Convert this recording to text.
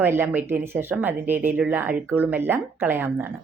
എല്ലാം വെട്ടിയതിന് ശേഷം അതിന്റെ ഇടയിലുള്ള അഴുക്കുകളുമെല്ലാം കളയാവുന്നതാണ്.